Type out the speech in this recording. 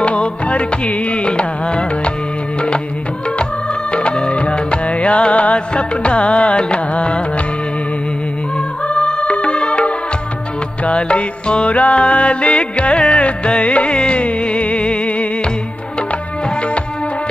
फर्किआए, नयाँ नयाँ सपना ल्याए। उकाली ओह्राली गर्दै।